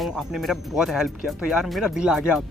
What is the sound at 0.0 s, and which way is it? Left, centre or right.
Speech, centre.